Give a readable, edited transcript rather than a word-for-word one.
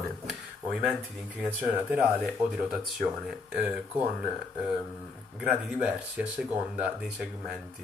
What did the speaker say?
Movimenti di inclinazione laterale o di rotazione, con gradi diversi a seconda dei segmenti.